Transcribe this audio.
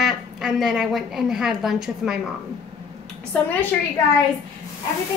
And then I went and had lunch with my mom. So I'm going to show you guys everything.